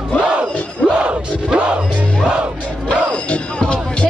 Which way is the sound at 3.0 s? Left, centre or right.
Left.